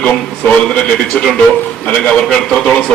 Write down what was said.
സ്വാതന്ത്ര്യം ലഭിച്ചിട്ടുണ്ടോ, അല്ലെങ്കിൽ അവർക്ക് എത്രത്തോളം.